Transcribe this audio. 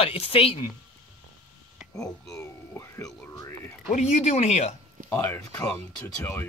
It's Satan. Hello, Hillary. What are you doing here? I've come to tell